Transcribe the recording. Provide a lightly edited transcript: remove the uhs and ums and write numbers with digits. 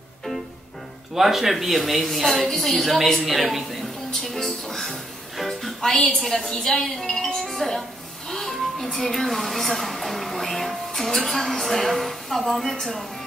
Watch her be amazing at it, 'cause she's amazing at everything. 너무 재밌어. 아예 제가 디자인을 할 수 있어요? 이 재료는 어디서 갖고 온 거예요? 직접 사셨어요? 나 마음에 들어.